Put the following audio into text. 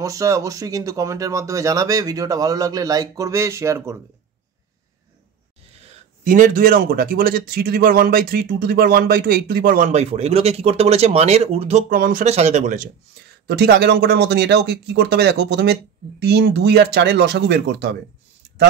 সমস্যা অবশ্যই কিন্তু কমেন্টের মাধ্যমে জানাবে। ভিডিওটা ভালো লাগলে লাইক করবে, শেয়ার করবে। তিনের দুইয়ের অঙ্কটা কি বলেছে? 3 to the power 1 by 3, 2 to the power 1 by 2, 8 to the power 1 by 4, এগুলোকে কি করতে বলেছে? মানের ঊর্ধ্বক্রমানুসারে সাজাতে বলেছে। তো ঠিক আগের অঙ্কটার মতনই এটাও কি করতে হবে দেখো, প্রথমে 3, 2 আর 4-এর লসাগু বের করতে হবে।